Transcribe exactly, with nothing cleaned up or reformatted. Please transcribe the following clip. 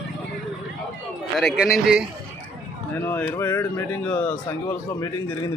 Sir, ఎక్కడి నుంచి? నేను ఇరవై ఏడు మీటింగ్ సంగివలసలో మీటింగ్ జరిగింది.